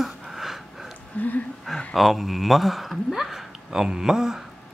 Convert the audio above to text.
엄마? 엄마? 엄마?